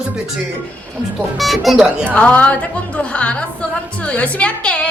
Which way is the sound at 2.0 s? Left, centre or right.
Left.